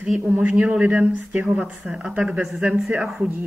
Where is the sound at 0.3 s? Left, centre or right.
Right.